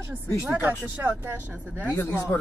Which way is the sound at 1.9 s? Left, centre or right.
Left.